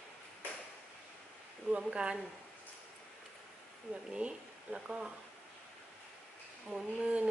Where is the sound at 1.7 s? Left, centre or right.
Right.